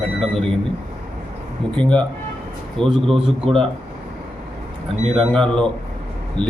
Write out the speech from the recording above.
పెట్టడం జరిగింది. ముఖ్యంగా రోజుకు రోజుకు కూడా అన్ని రంగాల్లో.